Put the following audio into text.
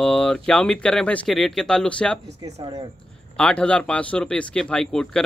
और क्या उम्मीद कर रहे हैं भाई इसके रेट के ताल्लुक से आप? इसके 8.5। 8,500 रुपये इसके भाई कोट कर।